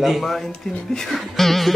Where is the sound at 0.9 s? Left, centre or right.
Centre.